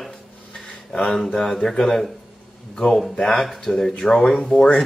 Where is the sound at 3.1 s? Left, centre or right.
Centre.